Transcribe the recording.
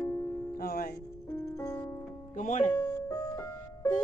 All right. Good morning.